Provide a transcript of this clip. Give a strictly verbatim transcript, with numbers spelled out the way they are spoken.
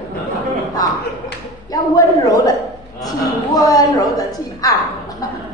啊，要温柔的去温柔的去按。